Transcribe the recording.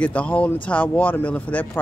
Get the whole entire watermelon for that price.